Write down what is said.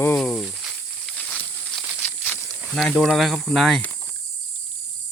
นายโดนอะไรครับคุณนาย?